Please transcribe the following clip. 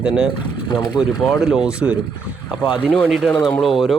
തന്നെ നമുക്ക് ഒരുപാട് ലോസ് വരും. അപ്പോൾ അതിന് വേണ്ടിയിട്ടാണ് നമ്മൾ ഓരോ